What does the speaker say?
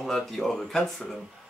Hat, die eure Kanzlerin.